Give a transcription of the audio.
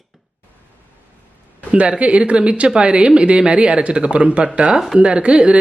இந்த இருக்கு இருக்கிற மிச்ச பயிரையும் இதே மாதிரி அரைச்சிட்டுக்க போகிறோம் பட்டா. இந்த இருக்கு இதில்.